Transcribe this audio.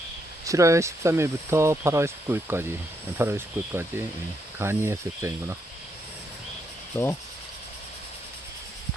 7월 13일부터 8월 19일까지, 8월 19일까지 간이해수욕장이구나. 또.